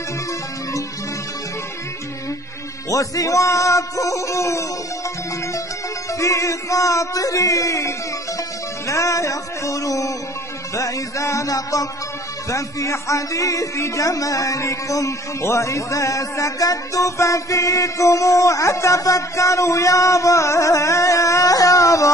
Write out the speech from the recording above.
وسواكم في خاطري لا يخطر، فإذا نطقت ففي حديث جمالكم، وإذا سكت ففيكم أتفكر. يا.